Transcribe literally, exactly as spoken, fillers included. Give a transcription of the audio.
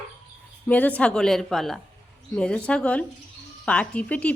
মেজো ছাগলের পালা। মেজো ছাগল পা টিপে টিপে।